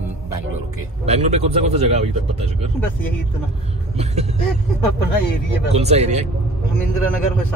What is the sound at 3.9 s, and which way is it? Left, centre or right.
Speech, centre.